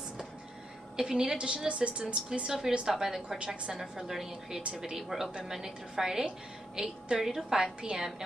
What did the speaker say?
If you need additional assistance, please feel free to stop by the Kortschak Center for Learning and Creativity. We're open Monday through Friday, 8:30 to 5 p.m.